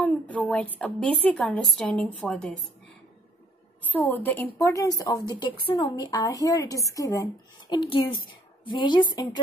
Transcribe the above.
Provides a basic understanding for this. So the importance of the taxonomy are here it is given. It gives various